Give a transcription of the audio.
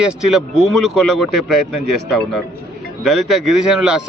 ఎస్టీల భూములు కొల్లగొట్టే ప్రయత్నం చేస్తూ ఉన్నారు. దళిత గిరిజనుల.